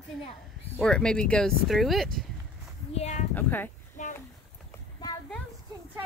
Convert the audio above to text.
Or it maybe goes through it? Yeah. Okay. Now those can